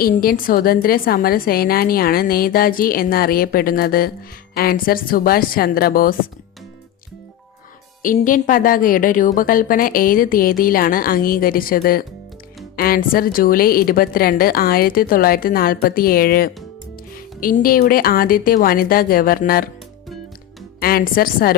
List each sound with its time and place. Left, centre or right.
0.0 s a woman's voice: left
8.0 s a woman's voice: left
20.7 s a woman's voice: left